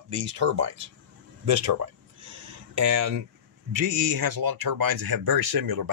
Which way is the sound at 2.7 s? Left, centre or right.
Right.